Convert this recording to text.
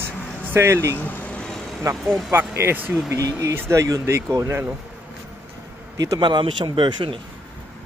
Selling na compact SUV is the Hyundai Kona, no? Dito marami siyang version eh.